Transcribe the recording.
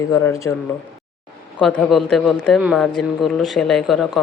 করার জন্য। কথা বলতে বলতে মার্জিনগুলো সেলাই করা।